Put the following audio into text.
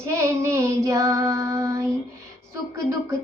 છે ને જાય. સુખ દુઃખ.